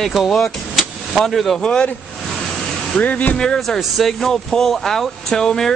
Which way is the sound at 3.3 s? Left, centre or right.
Centre.